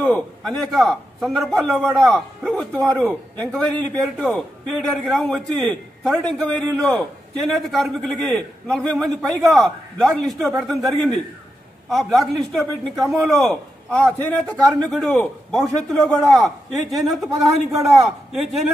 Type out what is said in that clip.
అనేక సందర్భాల్లో కూడా ప్రభుత్వం వారు ఎంక్వైరీల పేరుతో పీడర్ గ్రామం వచ్చి థర్డ్ ఎంక్వైరీలో చేనేత కార్మికులకి 40 మంది పైగా బ్లాక్ లిస్టులో పెట్టడం జరిగింది. ఆ బ్లాక్ లిస్టులో పెట్టిన క్రమంలో ఆ చేనేత కార్మికుడు భవిష్యత్తులో కూడా ఏ చేనేత పథకానికి కూడా ఏ చేనేత